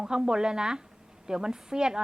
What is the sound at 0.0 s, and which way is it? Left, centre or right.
Speech, centre.